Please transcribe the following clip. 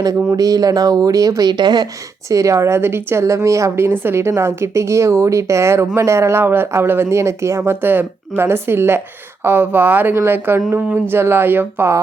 எனக்கு முடியல, நான் ஓடியே போயிட்டேன். சரி அழாதடி செல்லமே அப்படின்னு சொல்லிட்டு நான் கிட்டக்கே ஓடிட்டேன். ரொம்ப நேரம்லாம் அவளை வந்து எனக்கு ஏமாற்ற மனசு இல்லை. அவள் பாருங்களேன் கண்ணு மூஞ்செல்லாம், ஐயோ.